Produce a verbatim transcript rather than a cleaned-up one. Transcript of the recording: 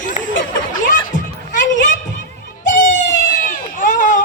एक आणि एक तीन.